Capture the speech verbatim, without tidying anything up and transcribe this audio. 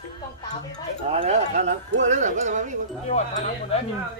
มาแล้วข้างหลังพัวแล้วเหรอก็จะมาวิ่ง พี่ว่าทางนี้คนนั้น